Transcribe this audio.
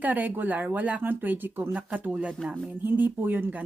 Ka regular, wala kang Twejikum na katulad namin. Hindi po yun ganun.